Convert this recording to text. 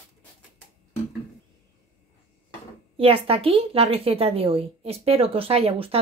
Y hasta aquí la receta de hoy. Espero que os haya gustado.